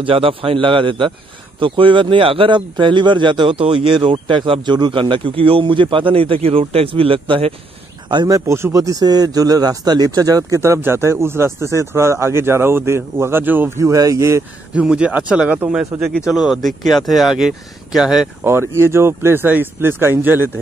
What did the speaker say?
ज़्यादा फाइन लगा देता। तो कोई बात नहीं, अगर आप पहली बार जाते हो तो ये रोड टैक्स आप जरूर करना, क्योंकि वो मुझे पता नहीं था कि रोड टैक्स भी लगता है। अभी मैं पशुपति से जो रास्ता लेपचा जगत की तरफ जाता है उस रास्ते से थोड़ा आगे जा रहा हूँ। वहाँ का जो व्यू है ये व्यू मुझे अच्छा लगा, तो मैं सोचा कि चलो देख के आते हैं आगे क्या है, और ये जो प्लेस है इस प्लेस का एंजॉय लेते हैं।